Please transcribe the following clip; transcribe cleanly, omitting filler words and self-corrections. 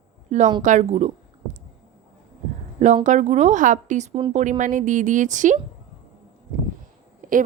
লঙ্কার গুঁড়ো। লঙ্কার গুঁড়ো হাফ টিস্পুন পরিমাণে দিয়ে দিয়েছি।